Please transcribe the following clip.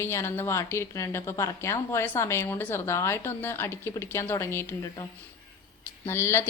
ഞാനൊന്ന് വാട്ടിയിരിക്കുന്നുണ്ട്. അപ്പോൾ പറിക്കാൻ പോയ സമയം കൊണ്ട് ചെറുതായിട്ടൊന്ന് അടുക്കി പിടിക്കാൻ തുടങ്ങിയിട്ടുണ്ട് കേട്ടോ. നല്ല.